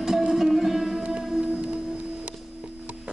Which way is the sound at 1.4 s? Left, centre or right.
Right.